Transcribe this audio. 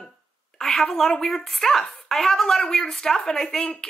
I have a lot of weird stuff. I have a lot of weird stuff, and I think